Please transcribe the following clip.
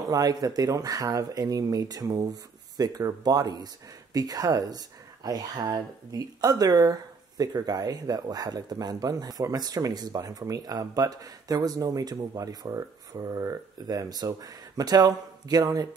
Like that they don't have any made to move thicker bodies, because I had the other thicker guy that had like the man bun for my sister and my nieces bought him for me, but there was no made to move body for them. So Mattel, get on it.